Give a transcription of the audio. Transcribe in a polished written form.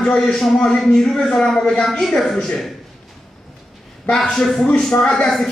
جای شما یک نیرو بذارم و بگم این بفروشه. بخش فروش فقط دست.